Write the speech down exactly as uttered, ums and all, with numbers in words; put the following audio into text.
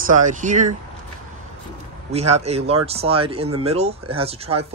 Side here, we have a large slide in the middle. It has a trifold.